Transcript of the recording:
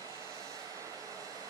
(no speech)